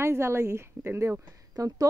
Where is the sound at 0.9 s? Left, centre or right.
Right.